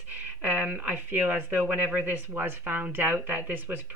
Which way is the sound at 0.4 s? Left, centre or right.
Right.